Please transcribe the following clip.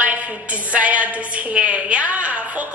Life you desire this hair. Yeah, focus.